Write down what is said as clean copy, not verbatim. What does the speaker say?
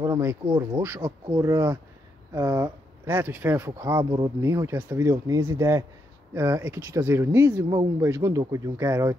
Valamelyik orvos, akkor lehet, hogy fel fog háborodni, hogyha ezt a videót nézi, de egy kicsit azért, hogy nézzünk magunkba és gondolkodjunk el rajta.